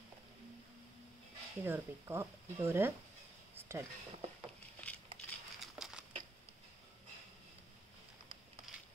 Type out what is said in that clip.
இது ஒரு பீகாக், இது ஒரு ஸ்டட்.